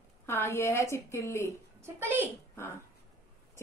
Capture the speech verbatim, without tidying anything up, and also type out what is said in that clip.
हाँ ये है छिपकली। छिपकली। हाँ।